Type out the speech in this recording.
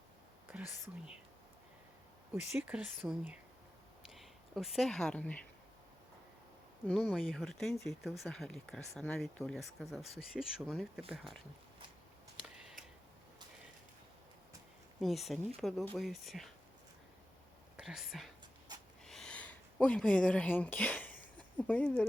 Красуні. Усі красуні. Усе гарне. Ну, мої гортензії то взагалі краса. Навіть Толя сказав сусід, що вони в тебе гарні. Мені самі подобаються. Краса. Ой, мої дорогенькі. Мої дорогенькі.